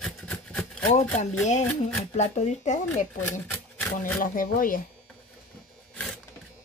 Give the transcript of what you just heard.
O también al plato de ustedes le pueden poner la cebolla.